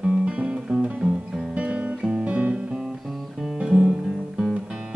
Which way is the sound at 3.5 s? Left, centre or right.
Right.